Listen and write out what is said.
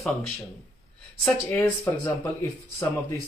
Function, such as, for example, if some of the